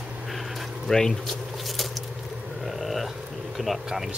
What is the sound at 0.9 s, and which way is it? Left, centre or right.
Speech, centre.